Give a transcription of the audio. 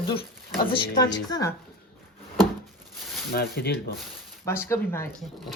Dur. Az ışıktan çıksana. Merke değil bu. Başka bir merke.